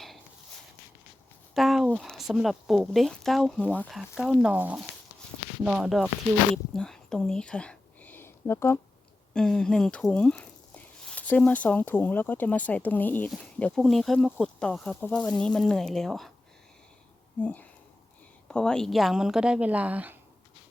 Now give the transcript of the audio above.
เก้าสำหรับปลูกเด้เก้าหัวค่ะเก้าหน่อ หน่อดอกทิวลิปเนาะตรงนี้ค่ะ แล้วก็ หนึ่งถุง ซื้อมาสองถุงแล้วก็จะมาใส่ตรงนี้อีก เดี๋ยวพรุ่งนี้ค่อยมาขุดต่อค่ะ เพราะว่าวันนี้มันเหนื่อยแล้ว นี่ เพราะว่าอีกอย่างมันก็ได้เวลา